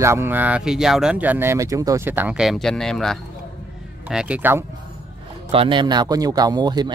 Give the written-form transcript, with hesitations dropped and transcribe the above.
Lòng khi giao đến cho anh em thì chúng tôi sẽ tặng kèm cho anh em là hai cái cống. Còn anh em nào có nhu cầu mua thêm.